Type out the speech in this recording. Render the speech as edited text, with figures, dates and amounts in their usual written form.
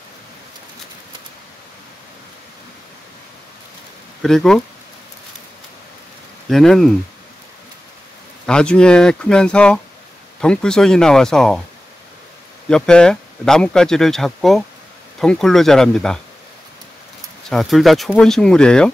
그리고 얘는 나중에 크면서 덩쿨손이 나와서 옆에 나뭇가지를 잡고 덩쿨로 자랍니다. 자, 둘 다 초본식물이에요.